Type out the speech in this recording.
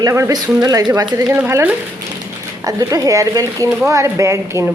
আমার বেশ সুন্দর লাগছে, বাচ্চাদের জন্য ভালো না? আর দুটো হেয়ার বেল্ট কিনবো আর ব্যাগ কিনবো।